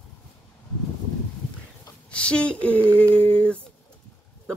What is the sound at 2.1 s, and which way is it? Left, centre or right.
Speech, centre.